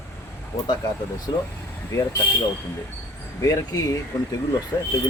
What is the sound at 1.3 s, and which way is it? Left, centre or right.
Speech, left.